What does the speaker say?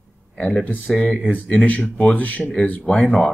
And let us say his initial position is y0.